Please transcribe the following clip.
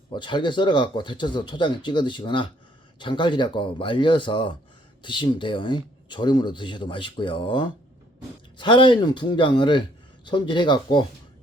잘게 썰어 갖고 데쳐서 초장에 찍어 드시거나 장칼질 갖고 말려서 드시면 돼요. 조림으로 드셔도 맛있고요. 살아있는 붕장어를 손질해 갖고.